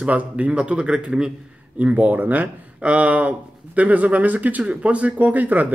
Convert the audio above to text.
Limpa todo aquele creme embora, né? Tem pessoa para mim que pode ser qualquer.